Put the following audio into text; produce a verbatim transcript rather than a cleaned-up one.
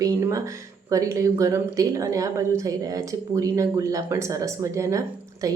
પેનમાં કરી લયું ગરમ તેલ અને આ બાજુ થઈ રહ્યા છે પૂરીના ગુલ્લા પણ સરસ મજાના.